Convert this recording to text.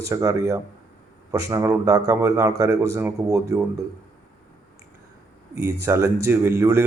കുറിച്ചൊക്കെ അറിയാം. പ്രശ്നങ്ങളുണ്ടാക്കാൻ വരുന്ന ആൾക്കാരെക്കുറിച്ച് നിങ്ങൾക്ക് ബോധ്യമുണ്ട്. ഈ ചലഞ്ച്, വെല്ലുവിളികൾ.